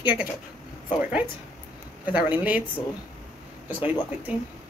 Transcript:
Hair catch up for work, right? Because I'm running late, so just going to do a quick thing.